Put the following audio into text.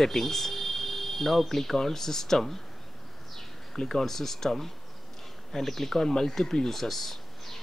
Settings. Now click on system, click on system and click on multiple users.